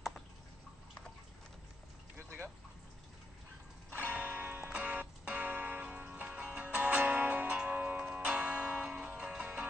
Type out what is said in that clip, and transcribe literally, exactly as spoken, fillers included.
You good to go?